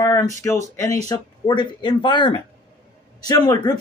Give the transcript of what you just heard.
Firearm skills in a supportive environment. Similar groups